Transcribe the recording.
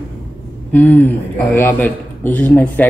I love it. This is my favorite.